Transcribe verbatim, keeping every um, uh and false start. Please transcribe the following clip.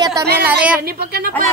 También la de. ¿Por qué no puede?